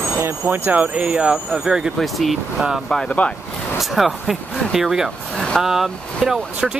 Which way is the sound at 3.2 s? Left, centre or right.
Left.